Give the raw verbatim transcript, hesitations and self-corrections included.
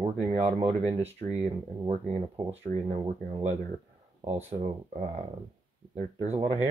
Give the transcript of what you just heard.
Working in the automotive industry and, and working in upholstery and then working on leather also, uh, there, there's a lot of